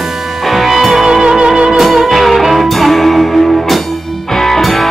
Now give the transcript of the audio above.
(no speech)